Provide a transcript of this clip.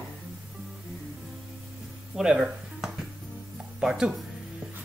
Whatever. Part 2.